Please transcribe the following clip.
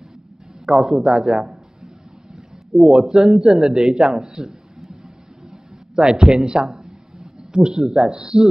告诉大家，我真正的雷藏寺在天上，不是在世。